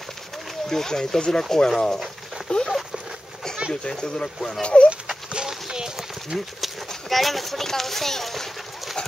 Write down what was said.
りょうちゃんいたずらっ子やな。りょうちゃんいたずらっ子やな。ん？誰も鳥かごせんよ。